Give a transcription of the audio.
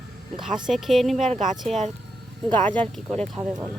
ঘাসে খেয়ে নেবে আর গাছে আর গাছ আর কি করে খাবে বলো।